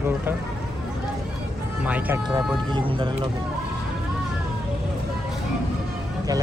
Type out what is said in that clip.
গরুটা মাইক আর ট্রাইপড গিয়ে হুন্ডারের লগে।